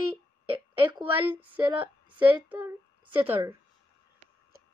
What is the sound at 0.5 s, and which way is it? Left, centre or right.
Speech, centre.